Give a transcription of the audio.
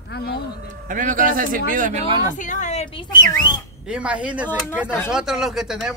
Ah, no. A mí me conoce Silvido, es mi hermano. No, sí nos haber visto, pero... Imagínense que nosotros los que tenemos.